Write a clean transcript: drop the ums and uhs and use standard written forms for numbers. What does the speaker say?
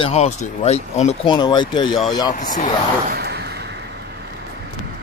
Halsted, right on the corner right there, y'all. Y'all can see it, I hope.